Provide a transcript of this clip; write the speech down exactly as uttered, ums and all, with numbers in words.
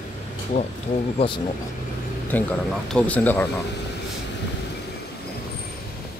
ここは東武バスの点からな、東武線だからな。